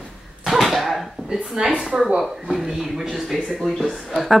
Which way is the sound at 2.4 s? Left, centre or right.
Centre.